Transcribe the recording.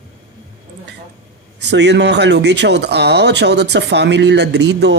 So yun mga kalugit, shout out. Shout out sa family Ladrido.